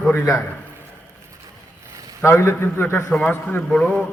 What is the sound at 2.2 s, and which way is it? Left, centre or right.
A man's voice, left.